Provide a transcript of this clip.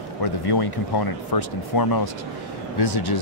Or the viewing component first and foremost. Visage's